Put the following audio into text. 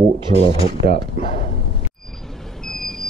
Wotula hooked up.